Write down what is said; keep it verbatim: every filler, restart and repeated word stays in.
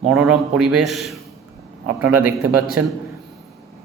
মনোরম পরিবেশ আপনারা দেখতে পাচ্ছেন।